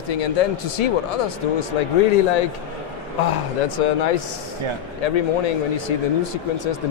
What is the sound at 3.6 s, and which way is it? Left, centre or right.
Speech, left.